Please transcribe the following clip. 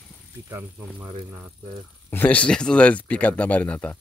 Pikantną marynatę. Wiesz, co to jest pikantna marynata?